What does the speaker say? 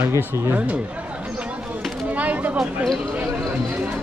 Qué sé yo.